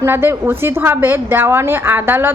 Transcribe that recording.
আপনাদের উচিত হবে দেওয়ানি আদালত।